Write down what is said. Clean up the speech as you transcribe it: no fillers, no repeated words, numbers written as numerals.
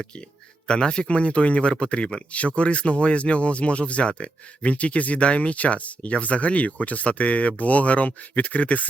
Та нафіг мені той універ потрібен? Що корисного я з нього зможу взяти? Він тільки з'їдає мій час. Я взагалі хочу стати блогером, відкрити.